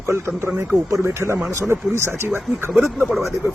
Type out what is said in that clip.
Local તંત્રને કે ઉપર બેઠેલા માણસોને પૂરી સાચી વાતની ખબર જ ન પડવા દે. કોઈ.